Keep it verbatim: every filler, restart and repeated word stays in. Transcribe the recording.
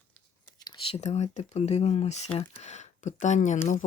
Ще давайте подивимося питання.